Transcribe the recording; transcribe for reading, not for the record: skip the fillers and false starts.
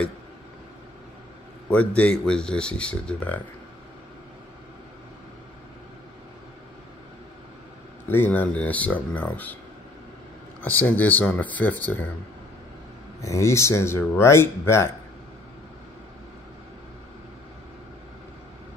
What date was this he sent it back? Lee London is something else. I sent this on the 5th to him. And he sends it right back.